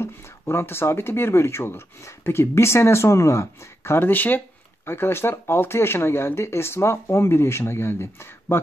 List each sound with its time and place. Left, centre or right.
0.0 s speech: left